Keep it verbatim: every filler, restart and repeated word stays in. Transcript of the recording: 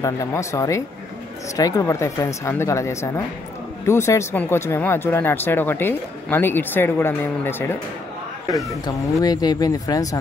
అంటామో, sorry, స్ట్రైకులు పడతాయి friends, అందుకు అలా చేశాను. టూ సైడ్స్ కొనుక్కోవచ్చు మేము. అది చూడండి, అటు సైడ్ ఒకటి, మళ్ళీ ఇటు సైడ్ కూడా మేము ఉండే సైడ్. ఇంకా మూవీ అయితే అయిపోయింది ఫ్రెండ్స్.